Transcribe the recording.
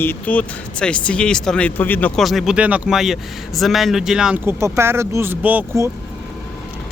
Тут, це з цієї сторони, відповідно, кожний будинок має земельну ділянку попереду, збоку.